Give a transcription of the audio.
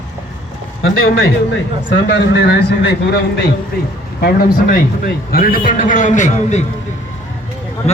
అన్నీ ఉన్నాయి. సాంబార్ ఉంది, రైస్ ఉంది, కూర ఉంది, పాపడమ్స్ ఉన్నాయి, అరటి పండు కూడా ఉంది.